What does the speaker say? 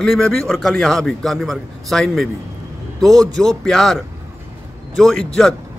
में भी और कल यहाँ भी गांधी मार्केट साइन में भी। तो जो प्यार, जो इज्जत।